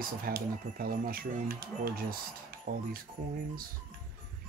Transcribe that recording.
Of having the propeller mushroom or just all these coins.